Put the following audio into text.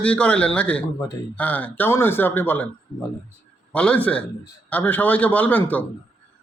দিয়ে করাইলেন নাকি? গুড়বাটাই। হ্যাঁ, কেমন হয়েছে আপনি বলেন? ভালো হয়েছে। ভালো হয়েছে? ভালো হয়েছে। আপনি সবাইকে বলবেন তো?